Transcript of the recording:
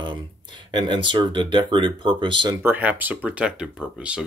And served a decorative purpose and perhaps a protective purpose.